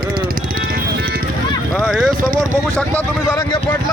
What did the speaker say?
हा, हे समोर बघू शकता तुम्ही जरांगे पाटला.